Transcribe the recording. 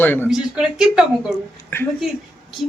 লাগে না। বিশেষ করে কিপটামো করবে। কি কি।